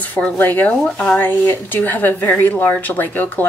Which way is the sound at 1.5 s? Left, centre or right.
Left.